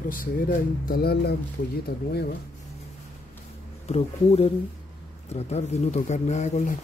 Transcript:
Proceder a instalar la ampolleta nueva. Procuren tratar de no tocar nada con las